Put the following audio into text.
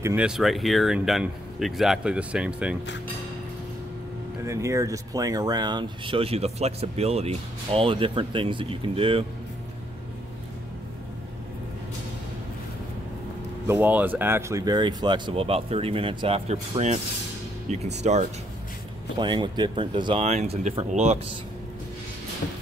This right here and done exactly the same thing. And then here, just playing around, shows you the flexibility, all the different things that you can do. The wall is actually very flexible. About 30 minutes after print, you can start playing with different designs and different looks.